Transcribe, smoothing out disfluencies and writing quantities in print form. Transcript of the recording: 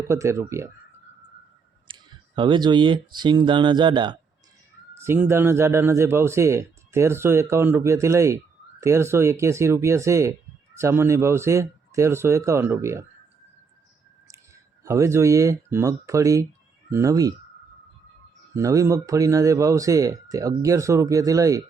71 રૂપિયા. હવે જોઈએ સિંગદાણા જાડા. સિંગદાણા જાડાના જે ભાવ છે 1351 રૂપિયાથી લઈ 1381 રૂપિયા છે. સામાન્ય ભાવ છે 1351 રૂપિયા. હવે જોઈએ મગફળી નવી. નવી મગફળીના જે ભાવ છે તે 1100 રૂપિયાથી લઈ